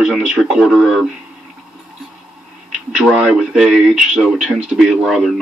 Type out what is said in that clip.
In this recorder are dry with age, so it tends to be rather